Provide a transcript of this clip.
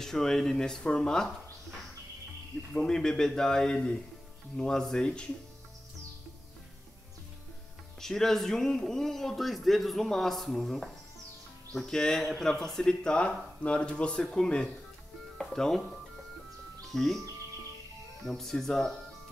Deixou ele nesse formato. E vamos embebedar ele no azeite. Tiras de um ou dois dedos no máximo, viu? Porque é para facilitar na hora de você comer. Então, aqui, não precisa.